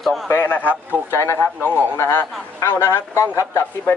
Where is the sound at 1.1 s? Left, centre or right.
Left.